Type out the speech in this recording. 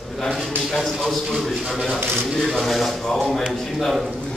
Da bedanke ich mich ganz ausdrücklich bei meiner Familie, bei meiner Frau, meinen Kindern und guten